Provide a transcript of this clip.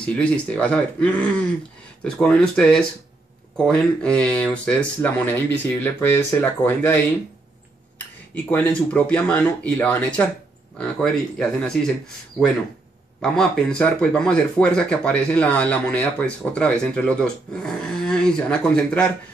Sí lo hiciste, vas a ver. Entonces cogen ustedes la moneda invisible, pues se la cogen de ahí y cogen en su propia mano y la van a echar. Van a coger y hacen así, dicen, bueno, vamos a pensar, pues vamos a hacer fuerza que aparece la moneda, pues otra vez entre los dos. Y se van a concentrar.